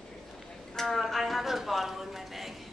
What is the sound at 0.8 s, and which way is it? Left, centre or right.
A woman's voice, centre.